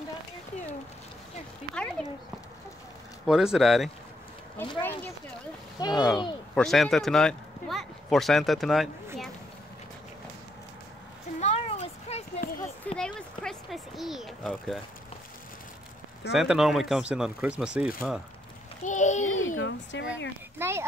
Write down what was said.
Down here too. Here, feed the reindeers. What is it, Addie? It's reindeer food. Oh, for Santa tonight? What? For Santa tonight? Yeah. Tomorrow is Christmas because today was Christmas Eve. Okay. Santa normally comes in on Christmas Eve, huh? There you go. Stay right here. Night.